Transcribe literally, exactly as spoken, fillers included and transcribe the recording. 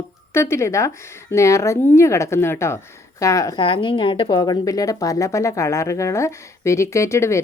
മൊത്തത്തിലിതാ നിറഞ്ഞു കിടക്കുന്നു കേട്ടോ. ഹാങ്ങിങ് ആയിട്ട് ബോഗൺവില്ലയുടെ പല പല കളറുകൾ വെരിക്കേറ്റഡ്.